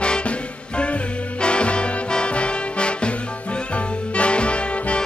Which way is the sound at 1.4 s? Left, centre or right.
Left.